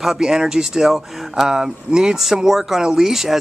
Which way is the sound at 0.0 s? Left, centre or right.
Centre.